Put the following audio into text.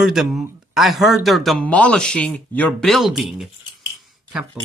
I heard they're demolishing your building. Can't